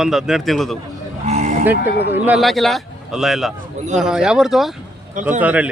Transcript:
ಒಂದು 18 ತಿಂಗಳದು. 18 ತಿಂಗಳದು. ಇನ್ನೂ ಅಲ್ಲಿ ಹಾಕಿಲ್ಲ? ಅಲ್ಲ, ಇಲ್ಲ. ಹಾಂ, ಯಾವೂರ್ದು? ಕಲ್ಸಾದ್ರಳ್ಳಿ.